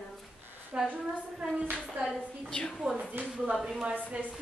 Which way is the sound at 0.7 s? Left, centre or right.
Right.